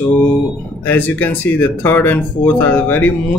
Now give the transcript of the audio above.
So as you can see, the third and fourth are the very most